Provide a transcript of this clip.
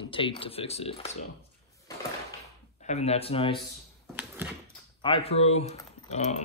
Tape to fix it, so having that's nice. iPro.